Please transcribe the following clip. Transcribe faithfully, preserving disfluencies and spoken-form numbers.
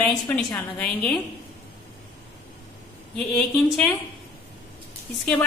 Inch पर निशान लगाएंगे। ये एक इंच है। इसके बाद।